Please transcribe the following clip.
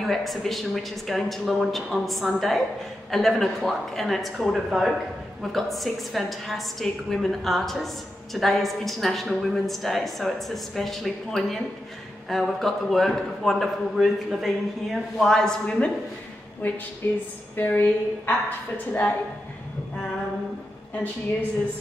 New exhibition which is going to launch on Sunday, 11 o'clock, and it's called Evoke. We've got six fantastic women artists. Today is International Women's Day, so it's especially poignant. We've got the work of wonderful Ruth Levine here, Wise Women, which is very apt for today. And she uses